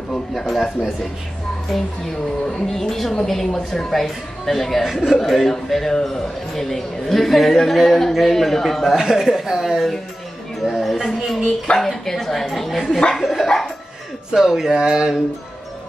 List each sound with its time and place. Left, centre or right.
0.1 s a man's voice: centre
2.4 s a man's voice: centre
4.8 s a man's voice: centre
8.9 s speech: centre
10.6 s speech: centre
11.1 s a man's voice: centre
14.3 s speech: centre